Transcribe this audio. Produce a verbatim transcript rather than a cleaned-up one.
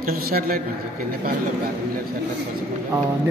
त्यसो सेटेलाइट भन्छ के नेपाल र भारत मिलेर सेटेलाइट प्रक्षेपण?